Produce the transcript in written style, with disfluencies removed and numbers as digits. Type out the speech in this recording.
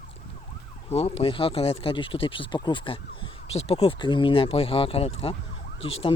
O, pojechała karetka gdzieś tutaj przez Pokrówkę. Przez Pokrówkę gminę pojechała karetka. Gdzieś tam.